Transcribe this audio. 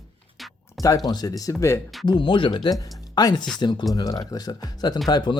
Type 10 serisi ve bu Mojave'de aynı sistemi kullanıyorlar arkadaşlar. Zaten Type 10'lar.